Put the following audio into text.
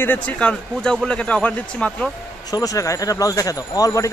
দিচ্ছি, কারণ পূজা উপলক্ষে একটা অফার দিচ্ছি মাত্র 1600 টাকা। এটা ব্লাউজ দেখা দাও, অল বডি।